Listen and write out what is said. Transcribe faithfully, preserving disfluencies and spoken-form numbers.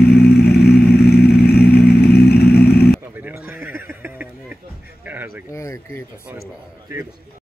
Video. No niin, no niin. Käyhän sekin. Ei, kiitos sulle. Kiitos.